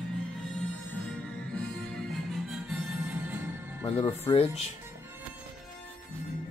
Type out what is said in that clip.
My little fridge.